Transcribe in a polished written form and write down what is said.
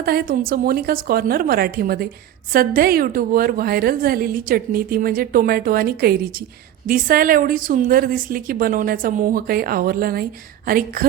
आहे तुमचं मोनिका's कॉर्नर मराठीमध्ये. सध्या यूट्यूबवर व्हायरल झालेली चटणी ती म्हणजे टोमॅटो आणि कैरीची. दिसायला एवढी सुंदर दिसली की बनवण्याचा मोह काही आवरला नाही आणि.